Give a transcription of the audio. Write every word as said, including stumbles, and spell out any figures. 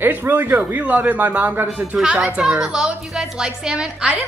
It's really good. We love it. My mom got us into it. Shout out to her. Comment down below if you guys like salmon. I didn't